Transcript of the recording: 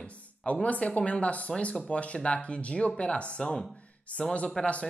Algumas recomendações que eu posso te dar aqui de operação são as operações.